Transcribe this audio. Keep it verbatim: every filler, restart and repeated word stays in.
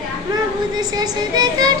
মাবুদ শেষে দেখা।